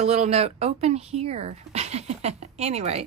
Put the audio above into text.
A little note, open here. Anyway,